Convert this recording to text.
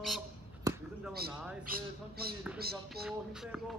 리듬 잡아. 나이스. 천천히 리듬 잡고 힘 빼고.